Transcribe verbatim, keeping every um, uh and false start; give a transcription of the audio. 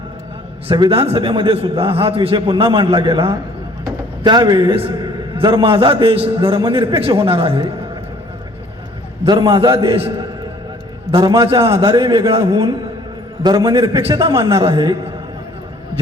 संविधान सभेमध्ये सुद्धा हाच विषय पुन्हा मांडला गेला. त्यावेळेस जर माझा देश धर्मनिरपेक्ष होणार आहे, जर माझा देश धर्माच्या आधारे वेगळा होऊन धर्मनिरपेक्षता मानणार आहे.